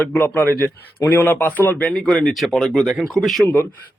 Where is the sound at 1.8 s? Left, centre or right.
Centre.